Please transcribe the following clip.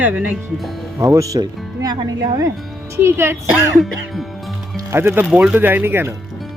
যাবে নাকি? অবশ্যই। তুমি একা নিলে হবে? ঠিক আছে। আচ্ছা, তো বল্টু যায়নি কেন?